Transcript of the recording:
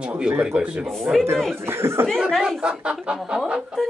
乳首をカリカリしてます。してないし、してないし、もう本当。